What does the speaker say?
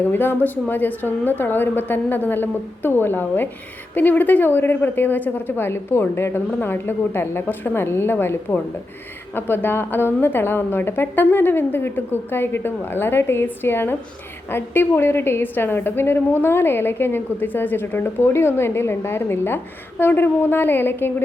ഇതാകുമ്പോൾ ചുമ്മാ ജസ്റ്റ് ഒന്ന് തിള വരുമ്പോൾ തന്നെ അത് നല്ല മുത്ത് പോലെ ആവുമേ. പിന്നെ ഇവിടുത്തെ ചോറിയുടെ ഒരു പ്രത്യേകത വെച്ചാൽ കുറച്ച് വലുപ്പമുണ്ട് കേട്ടോ. നമ്മുടെ നാട്ടിലെ കൂട്ടല്ല, കുറച്ചുകൂടെ നല്ല വലുപ്പമുണ്ട്. അപ്പോൾ ദാ അതൊന്ന് തിള വന്നോട്ടെ, പെട്ടെന്ന് തന്നെ വെന്ത് കിട്ടും, കുക്കായി കിട്ടും. വളരെ ടേസ്റ്റിയാണ്, അടിപൊളി ഒരു ടേസ്റ്റാണ് കേട്ടോ. പിന്നെ ഒരു 3-4 ഏലക്ക ഞാൻ കുത്തിച്ചതച്ചിട്ടിട്ടുണ്ട്. പൊടിയൊന്നും എന്റെ കയ്യിൽ ഉണ്ടായിരുന്നില്ല, അതുകൊണ്ടൊരു 3-4 ഏലക്കയും കൂടി.